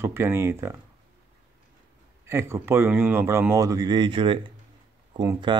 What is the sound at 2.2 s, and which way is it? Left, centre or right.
Speech, centre.